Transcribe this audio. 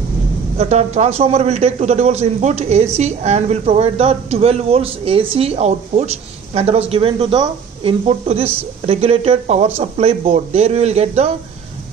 The transformer will take 230 volts input AC and will provide the 12 volts AC output, and that was given to the input to this regulated power supply board. There we will get the